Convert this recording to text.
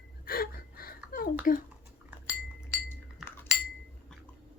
아, 웃겨.